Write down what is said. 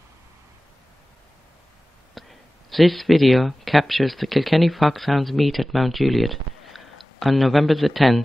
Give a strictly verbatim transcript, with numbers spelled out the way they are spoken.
This video captures the Kilkenny Foxhounds meet at Mount Juliet on November the tenth.